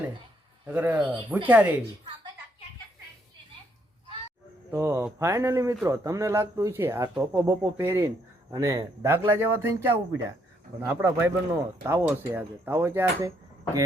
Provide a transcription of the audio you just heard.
ને નકર ભૂખ્યા રહેવી. તો ફાઇનલી મિત્રો, તમને લાગતું છે આ ટોપો બોપો પહેરીને અને ડાકલા જેવા થઈને ચા ઉપડ્યા, પણ આપણા ભાઈબંધનો તાવો છે આજે. તાવો ક્યાં છે કે?